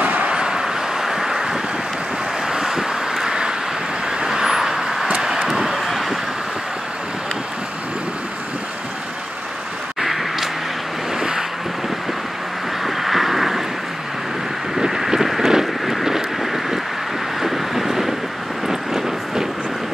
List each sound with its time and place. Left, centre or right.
0.0 s a sound: right
0.3 s vehicle: centre
9.9 s vehicle: centre
11.1 s boat: centre
12.8 s vehicle: centre
14.8 s vehicle: centre